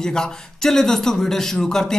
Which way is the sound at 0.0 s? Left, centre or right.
Centre.